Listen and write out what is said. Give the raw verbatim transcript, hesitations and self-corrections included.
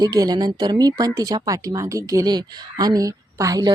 गेल्यानंतर मी पण तिच्या पाठीमागे गेले आणि पाहिलं.